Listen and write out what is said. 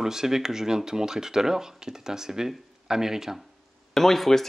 Le CV que je viens de te montrer tout à l'heure, qui était un CV américain. Évidemment, il faut rester